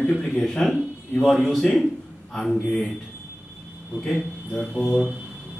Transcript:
Multiplication, you are using AND gate. Okay, therefore